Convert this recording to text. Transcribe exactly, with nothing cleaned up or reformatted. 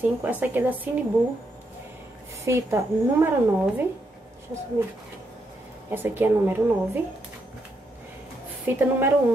Cinco. Essa aqui é da Sinibul, fita número nove. Deixa eu só medir. Essa aqui é número nove. Fita número um.